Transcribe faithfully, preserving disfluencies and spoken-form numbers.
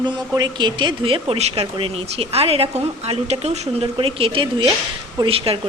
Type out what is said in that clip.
ডুমো করে কেটে ধুয়ে পরিষ্কার করে নিয়েছি। আর এরকম আলুটাকেও সুন্দর করে কেটে ধুয়ে পরিষ্কার করে।